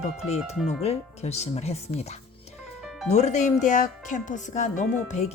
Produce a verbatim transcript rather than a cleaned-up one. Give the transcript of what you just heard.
버클리 등록을 결심을 했습니다. 노터데임 대학 캠퍼스가 너무.